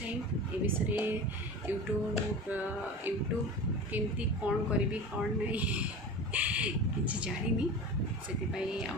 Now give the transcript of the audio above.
Time ଏ ବିଷୟରେ YouTube କେମିତି କ'ଣ କରିବି, କ'ଣ ନାହିଁ, କିଛି ଜାଣିନି। ସେଥିପାଇଁ।